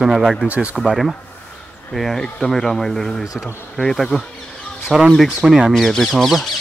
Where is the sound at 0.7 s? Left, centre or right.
Centre.